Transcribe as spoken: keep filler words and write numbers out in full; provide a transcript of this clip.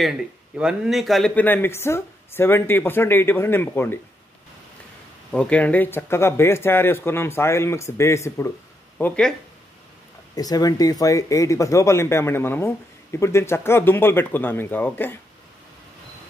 చేయండి. ఇవన్నీ కలిపిన mix seventy percent eighty percent నింపుకోండి. Okay అండి, చక్కగా బేస్ తయారు చేసుకున్నాం, soil mix base. ఇప్పుడు okay, seventy five eighty percent లోపల నింపామండి మనము. ఇప్పుడు దీన్ని చక్కగా దుంపలు పెట్టుకుందాం ఇంకా. ఓకే.